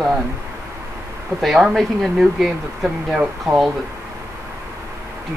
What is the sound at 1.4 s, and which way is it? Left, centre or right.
Speech, centre.